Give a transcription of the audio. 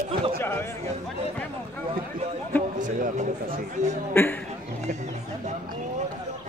Se la pelota así.